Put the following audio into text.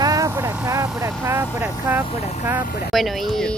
Por acá, por acá, por acá, por acá, por acá. Bueno, y